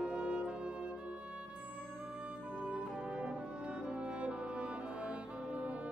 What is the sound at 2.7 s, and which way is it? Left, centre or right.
Brass instrument, right.